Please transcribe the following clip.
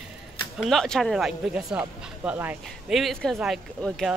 I'm not trying to like big us up, but like maybe it's because like we're girls.